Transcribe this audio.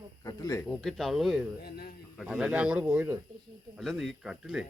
കട്ടിലേ പൊക്കി തള്ളുക ചെയ്തത്. അതല്ലേ അങ്ങോട്ട് പോയത്. അല്ല, ഈ കട്ടിലേ.